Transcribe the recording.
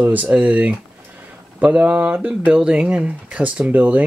Editing. But I've been building and custom building.